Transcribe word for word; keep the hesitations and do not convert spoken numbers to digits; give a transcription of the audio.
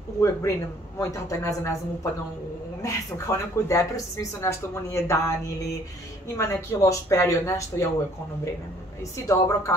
Uvek brinem, moj tata, ne znam, ne znam, upadne u, ne znam, kao neku depresiju, u smislu nešto mu nije dan ili ima neki loš period, nešto, ja uvek ono brinem. Jesi dobro, kako?